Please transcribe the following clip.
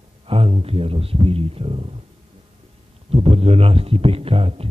Anche allo spirito. Tu perdonasti i peccati.